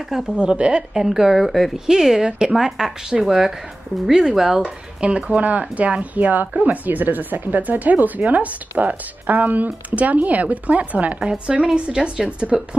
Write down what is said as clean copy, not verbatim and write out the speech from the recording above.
Back up a little bit and go over here. It might actually work really well in the corner down here. I could almost use it as a second bedside table, to be honest, but down here with plants on it. I had so many suggestions to put